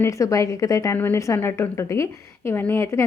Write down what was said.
Minutes, bike ఎక్కితే 10 minutes అన్నట్టు ఉంటుంది. ఇవన్నీ అయితే నేను.